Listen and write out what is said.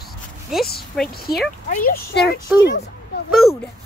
This right here, Are you sure they're food. Food.